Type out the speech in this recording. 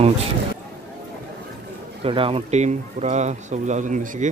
ଅଛି। ତ ଏଇଟା ଆମ ଟିମ୍ ପୁରା ସବୁ ଯାଉଛନ୍ତି ମିଶିକି।